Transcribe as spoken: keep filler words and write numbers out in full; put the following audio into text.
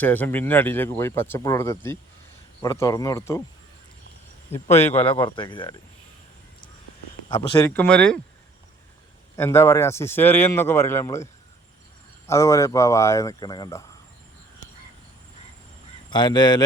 ശേഷം പിന്നെ അടിയിലേക്ക് പോയി പച്ചപ്പുള്ളടത്തെത്തി. ഇവിടെ തുറന്നു കൊടുത്തു. ഇപ്പോൾ ഈ കൊല പുറത്തേക്ക് ചാടി. അപ്പോൾ ശരിക്കും ഒരു എന്താ പറയുക, സിസേറിയൻ എന്നൊക്കെ പറയില്ല നമ്മൾ, അതുപോലെ ഇപ്പോൾ ആ വായ നിൽക്കണ കണ്ടോ, അതിന്റെ ഇല.